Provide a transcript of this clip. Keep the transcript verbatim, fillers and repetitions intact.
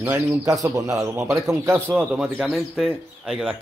No hay ningún caso, pues nada, como aparezca un caso, automáticamente hay que dar.